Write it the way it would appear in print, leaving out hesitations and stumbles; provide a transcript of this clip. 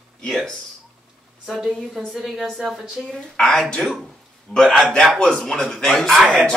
Yes. So do you consider yourself a cheater? I do. But that was one of the things I had to.